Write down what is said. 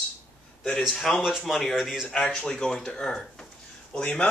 That is, how much money are these actually going to earn? Well, the amount